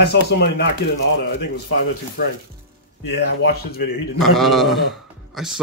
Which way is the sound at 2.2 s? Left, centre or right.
Left.